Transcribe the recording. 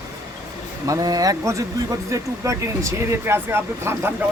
মানে এক গজের দুই গজের যে টুকরা কিনেন সেই রেটে আজকে আপনি থান থান।